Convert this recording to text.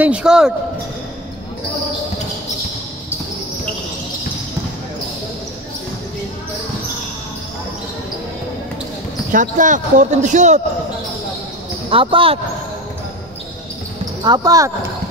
Change court. Shot clock, 14 to shoot. Apat. Apat.